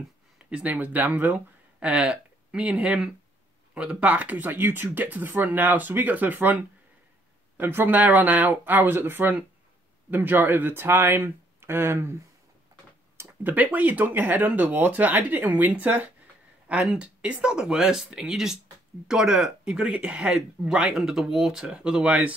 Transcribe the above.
His name was Danville. Me and him were at the back. He was like, you two get to the front now. So we got to the front. And from there on out, I was at the front the majority of the time. The bit where you dunk your head underwater, I did it in winter, and it's not the worst thing. You just gotta get your head right under the water. Otherwise,